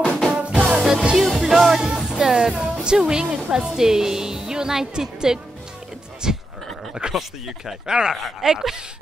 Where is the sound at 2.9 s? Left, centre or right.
Centre.